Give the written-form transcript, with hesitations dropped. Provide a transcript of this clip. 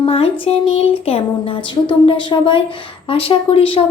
My channel. কেমন আছো তোমরা সবাই? আশা করি সবাই।